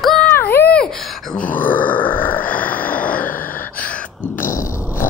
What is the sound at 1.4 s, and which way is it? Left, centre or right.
Grunt, left.